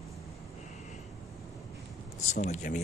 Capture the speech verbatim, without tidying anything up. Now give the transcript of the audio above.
صالة جميلة.